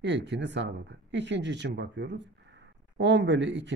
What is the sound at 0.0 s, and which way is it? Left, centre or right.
Speech, right.